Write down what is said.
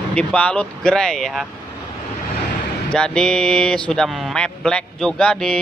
Dibalut grey ya. Jadi sudah matte black juga di